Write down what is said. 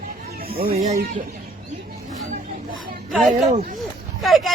हो, या इथं. काय काय काय?